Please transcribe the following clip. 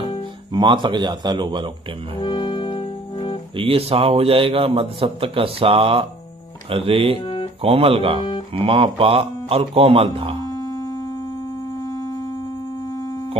माँ तक जाता है लोअर ऑक्टेव में। ये सा हो जाएगा मध्य सप्तक का सा रे कोमल गा मा पा और कोमल धा।